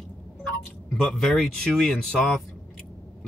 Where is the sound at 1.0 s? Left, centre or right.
Centre.